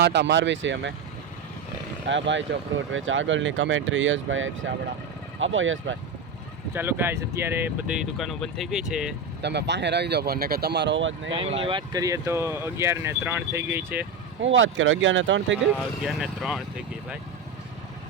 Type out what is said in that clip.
આટા મારવી છે અમે. હા ભાઈ, જો ફ્રૂટ વેચે. આગળની કમેન્ટ્રી યશભાઈ આપશે આપણા. આપો યશભાઈ. ચાલો ગાઈસ, અત્યારે બધી દુકાનો બંધ થઈ ગઈ છે. તમે પાસે રાખજો ફોન ને કે તમારો અવાજ નહીં. ટાઈમની વાત કરીએ તો 11:03 થઈ ગઈ છે. હું વાત કરો, 11:03 થઈ ગઈ? હા, 11:03 થઈ ગઈ ભાઈ.